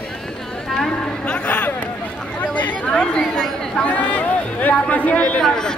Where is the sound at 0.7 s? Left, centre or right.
Centre.